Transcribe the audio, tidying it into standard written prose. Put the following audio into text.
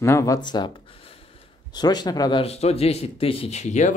на WhatsApp. Срочная продажа 110 тысяч евро.